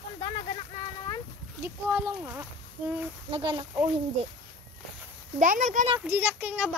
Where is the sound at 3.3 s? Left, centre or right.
Right.